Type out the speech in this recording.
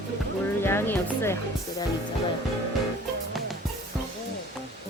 물 양이 없어요. 물양이 적어요.